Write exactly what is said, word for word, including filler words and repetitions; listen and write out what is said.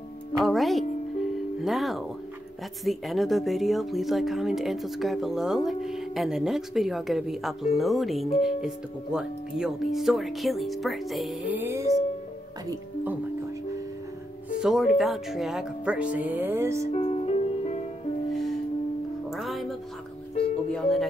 Alright, now that's the end of the video. Please like, comment, and subscribe below. And the next video I'm gonna be uploading is the one, the only Sword Achilles versus... I mean, oh my gosh. Sword Valtryek versus Prime Apocalypse will be on the next.